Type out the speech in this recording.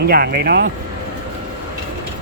อย่างเลยเนาะ